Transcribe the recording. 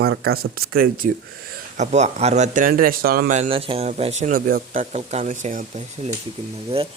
മറക്കാതെ സബ്സ്ക്രൈബ് ചെയ്യൂ. അപ്പോൾ 62 ലക്ഷത്തോളം വരുന്ന ക്ഷേമ പെൻഷൻ ഉപയോക്താക്കൾക്കാണ് ക്ഷേമ പെൻഷൻ ലഭിക്കുന്നത്.